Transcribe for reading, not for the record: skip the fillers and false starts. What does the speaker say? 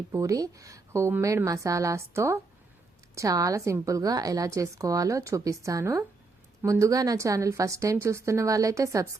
Puri home made మసాలాస్తో చాలా సింపుల్గా ఎలా చేసుకోవాలో చూపిస్తాను. ముందుగా నా channel first time చూస్తున్న వాళ్ళైతే.